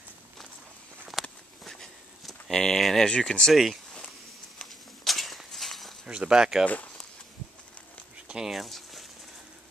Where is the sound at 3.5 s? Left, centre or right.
Centre.